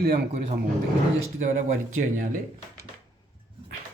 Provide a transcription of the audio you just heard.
നമുക്കൊരു സംഭവമുണ്ട്. ഇത് ജസ്റ്റ് ഇതേപോലെ വലിച്ചു കഴിഞ്ഞാൽ.